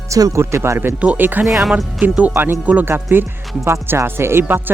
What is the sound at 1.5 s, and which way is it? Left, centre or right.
Speech, centre.